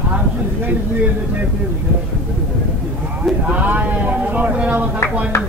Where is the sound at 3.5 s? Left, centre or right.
Right.